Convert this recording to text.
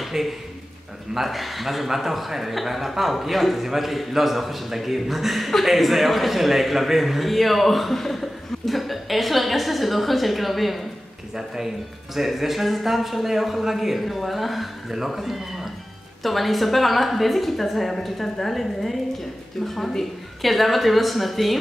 לי, מה זה, מה אתה אוכל? אני אומר לה, מה, עוגיות? אז היא אומרת לי, לא, זה אוכל של דגים. זה אוכל של כלבים. יואו. איך לא הרגשת שזה אוכל של כלבים? כי זה היה טעים. יש לזה טעם של אוכל רגיל. וואלה. זה לא כזה נורא. טוב, אני אספר על מה, באיזה כיתה זה היה? בכיתה ד', ה'? כן, נכון? כן, זה היה בטיול השנתי.